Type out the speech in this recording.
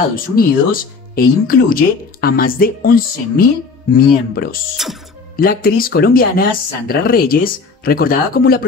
Estados Unidos e incluye a más de 11.000 miembros. La actriz colombiana Sandra Reyes, recordada como la